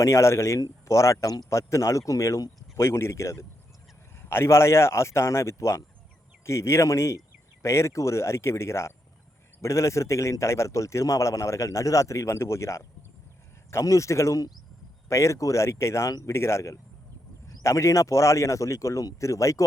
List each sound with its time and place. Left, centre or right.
0.0 s a man's voice: left